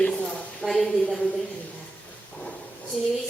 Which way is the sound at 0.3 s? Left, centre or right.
Centre.